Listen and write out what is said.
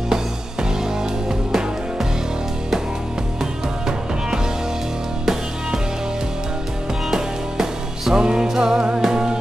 Sometimes.